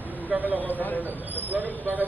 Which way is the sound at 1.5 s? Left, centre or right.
Right.